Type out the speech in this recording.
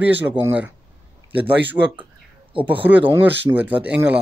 Vreeslik honger. Dit wys ook op 'n groot hongersnood wat Engeland.